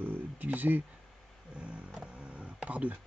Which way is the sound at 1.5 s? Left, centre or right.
Right.